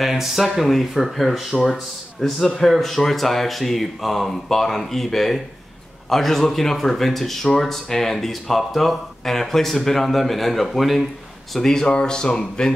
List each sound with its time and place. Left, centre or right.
0.0 s speech: centre
11.5 s speech: centre